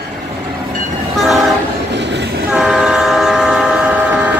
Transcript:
(no speech)